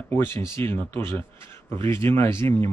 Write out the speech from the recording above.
Очень сильно тоже повреждена зимним.